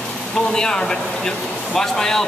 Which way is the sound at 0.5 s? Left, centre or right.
Centre.